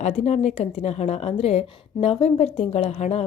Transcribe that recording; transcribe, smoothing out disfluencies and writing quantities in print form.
16ನೇ ಕಂತಿನ ಹಣ ಅಂದರೆ ನವೆಂಬರ್ ತಿಂಗಳ ಹಣ.